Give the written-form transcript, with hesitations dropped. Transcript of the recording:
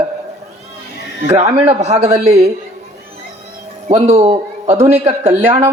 ಗ್ರಾಮೀಣ ಭಾಗದಲ್ಲಿ ಒಂದು ಆಧುನಿಕ ಕಲ್ಯಾಣ.